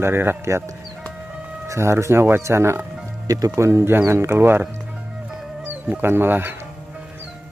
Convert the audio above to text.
Dari rakyat. Seharusnya wacana itu pun jangan keluar, bukan malah.